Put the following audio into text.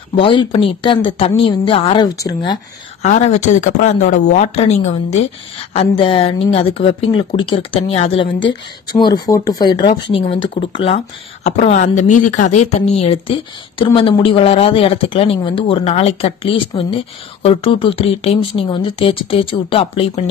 Boil பண்ணிட்டு அந்த தண்ணியை வந்து ஆற வச்சிருங்க. ஆற வச்சதுக்கப்புறம் அதோட வாட்டரை நீங்கள் வந்து அந்த நீங்கள் அதுக்கு வைப்பீங்களா குடிக்கிறதுக்கு தண்ணி, அதில் வந்து சும்மா ஒரு 4 to 5 drops நீங்கள் வந்து கொடுக்கலாம். அப்புறம் அந்த மீதிக்கு அதே தண்ணியை எடுத்து திரும்ப அந்த முடி வளராத இடத்துக்குலாம் நீங்கள் வந்து ஒரு நாளைக்கு அட்லீஸ்ட் வந்து ஒரு 2 to 3 times நீங்கள் வந்து தேய்ச்சி தேய்ச்சி விட்டு அப்ளை பண்ணி.